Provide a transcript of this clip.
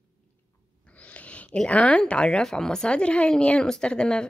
الآن تعرف عن مصادر هاي المياه المستخدمة.